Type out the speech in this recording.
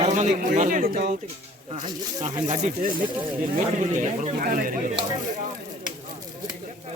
ಹಂಗೆ ಅಡ್ಡಿ.